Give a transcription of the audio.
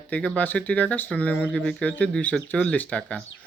থেকে 62 টাকা, সোনালী মুরগি বিক্রি হচ্ছে 240 টাকা।